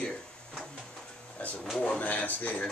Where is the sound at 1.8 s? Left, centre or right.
Left.